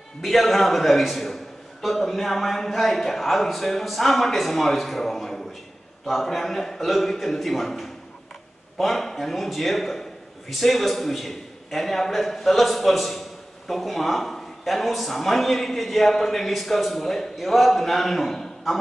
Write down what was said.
બીજા ઘણા બધા વિષયો. તો તમને આમાં એમ થાય કે આ વિષયોનો શા માટે સમાવેશ કરવામાં આવ્યો છે? તો આપણે એમને અલગ રીતે નથી ભણતા, પણ એનું જે વિષય વસ્તુ છે એને આપણે તલસ્પર્શી, ટૂંકમાં એનું સામાન્ય રીતે જે આપણને નિષ્કર્ષ મળે એવા જ્ઞાનનો આમાં.